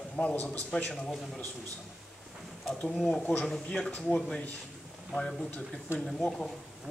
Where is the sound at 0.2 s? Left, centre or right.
Centre.